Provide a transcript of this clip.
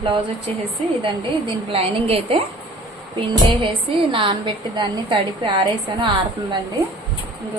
Blouse వచ్చేసి ఇదండి. దీనికి లైనింగ్ అయితే పిండేసేసి నానబెట్టి దాన్ని తడిపి ఆరేసాను, ఆరుతుందండి. ఇంకా.